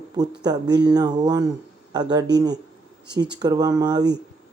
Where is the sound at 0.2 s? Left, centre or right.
Centre.